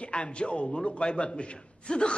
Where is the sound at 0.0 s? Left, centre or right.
Left.